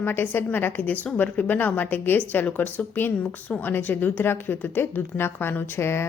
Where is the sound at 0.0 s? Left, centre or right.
Left.